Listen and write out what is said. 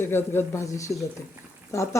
गदगद भाजी शिजते. तर आता.